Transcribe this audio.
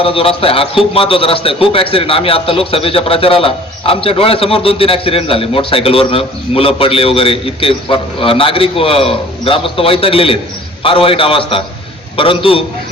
जो रस्ता आहे हा खूप महत्वाचा रस्ता आहे. खूप ॲक्सिडेंट, आम्ही आता लोकसभेच्या प्रचाराला आमच्या डोळ्यासमोर 2-3 ॲक्सिडेंट झाले, मोटरसायकलवरनं मुलं पडले वगैरे. इतके नागरिक ग्रामस्थ वैतागलेले आहेत, फार वाईट अवस्था. परंतु